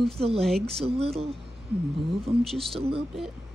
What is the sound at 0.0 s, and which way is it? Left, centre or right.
Speech, centre.